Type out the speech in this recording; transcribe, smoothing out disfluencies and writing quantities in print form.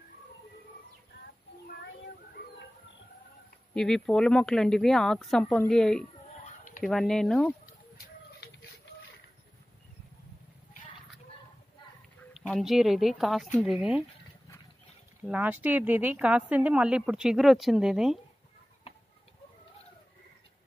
ఇవి పూల మొక్కలు అండి. ఇవి ఆకు సంపంగి ఇవన్నీను. అంజీర్ ఇది కాస్తుంది. ఇది లాస్ట్ ఇయర్ ఇది కాస్తుంది, మళ్ళీ ఇప్పుడు చిగురు వచ్చింది ఇది.